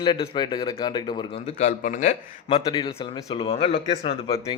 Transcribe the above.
Display இருக்கிற contact நம்பருக்கு வந்து கால் பண்ணுங்கள். மற்ற டீட்டெயில்ஸ் எல்லாமே சொல்லுவாங்க. லொக்கேஷன் வந்து பார்த்தீங்க.